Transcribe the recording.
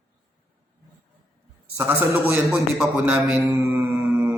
Sa kasalukuyan po, hindi pa po namin